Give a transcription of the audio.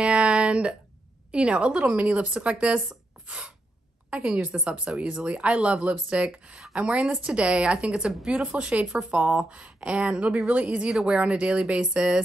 And, you know, a little mini lipstick like this, I can use this up so easily. I love lipstick. I'm wearing this today. I think it's a beautiful shade for fall, and it'll be really easy to wear on a daily basis.